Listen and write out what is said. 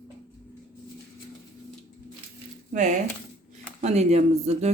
Ve vanilyamızı.